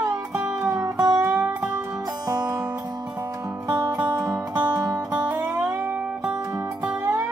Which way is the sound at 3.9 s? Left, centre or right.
Centre.